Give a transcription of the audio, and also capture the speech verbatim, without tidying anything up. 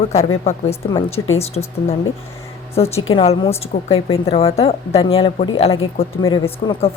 కరివేపాకు వేస్తే మంచి టేస్ట్ వస్తుందండి. So chicken almost cook అయిపోయిన తర్వాత ధనియాల పొడి అలాగే కొత్తిమీర వేసుకుని ఒక.